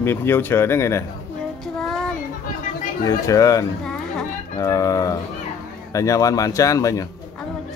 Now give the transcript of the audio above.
មានភ្ញៀវច្រើនហ្នឹងថ្ងៃនេះ? ភ្ញៀវច្រើន ភ្ញៀវច្រើន។ អឺហើយញ៉ាំបានប៉ុន្មានចានមិញ? អត់។